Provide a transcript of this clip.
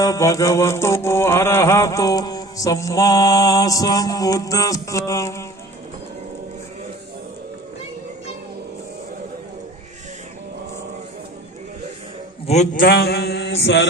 भगवतो अरहतो सम्मा संबुद्धस्स. बुद्धं.